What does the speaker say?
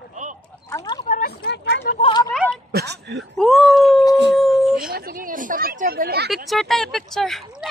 Ang ako para skirt nga ko abe. Woo! Sige, sige, picture dali. Picture tayo, picture.